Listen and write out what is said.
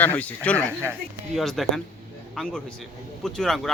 হয়েছে। চলুন ভিউয়ার্স দেখেন আঙ্গুর হয়েছে, প্রচুর আঙ্গুর।